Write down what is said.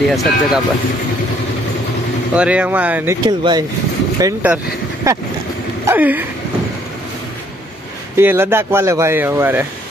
है सब जगह पर। और ये हमारे निखिल भाई पेंटर, ये लद्दाख वाले भाई हमारे।